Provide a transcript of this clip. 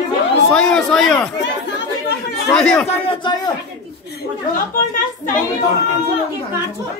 सही हो, सही हो, सही हो।